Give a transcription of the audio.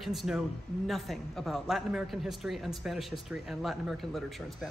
Know nothing about Latin American history and Spanish history and Latin American literature and Spanish.